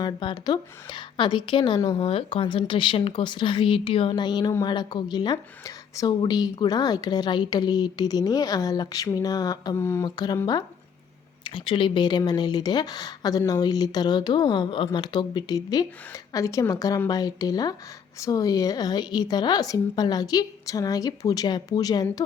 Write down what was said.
ಮಾಡಬಾರ್ದು. ಅದಕ್ಕೆ ನಾನು ಕಾನ್ಸಂಟ್ರೇಷನ್ಗೋಸ್ಕರ ವೀಡಿಯೋನ ಏನೂ ಮಾಡೋಕ್ಕೋಗಿಲ್ಲ. ಸೊ ಉಡಿ ಕೂಡ ಈ ಕಡೆ ರೈಟಲ್ಲಿ ಇಟ್ಟಿದ್ದೀನಿ. ಲಕ್ಷ್ಮಿನ ಮಕರಂಬ ಆ್ಯಕ್ಚುಲಿ ಬೇರೆ ಮನೇಲಿದೆ, ಅದನ್ನು ನಾವು ಇಲ್ಲಿ ತರೋದು ಮರ್ತೋಗ್ಬಿಟ್ಟಿದ್ವಿ, ಅದಕ್ಕೆ ಮಕರಂಬ ಇಟ್ಟಿಲ್ಲ. ಸೊ ಈ ಥರ ಸಿಂಪಲ್ಲಾಗಿ ಚೆನ್ನಾಗಿ ಪೂಜೆ ಅಂತೂ.